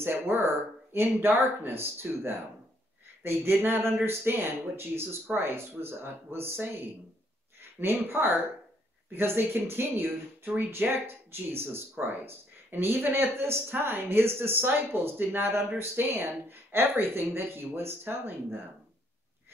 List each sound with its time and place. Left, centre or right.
0.0 s speech: right
7.8 s speech: right